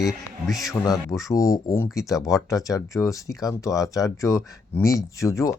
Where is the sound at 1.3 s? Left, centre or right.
Centre.